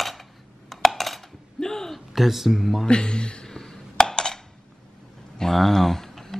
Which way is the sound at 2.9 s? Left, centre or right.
Left.